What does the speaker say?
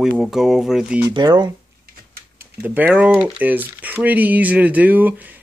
We will go over the barrel. The barrel is pretty easy to do.